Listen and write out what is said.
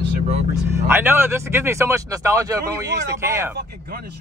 Shit, bro. Bring some I know, this gives me so much nostalgia of when we used to camp. Fucking gun and shoot.